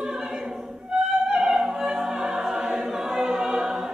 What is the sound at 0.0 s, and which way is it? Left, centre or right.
Opera, centre.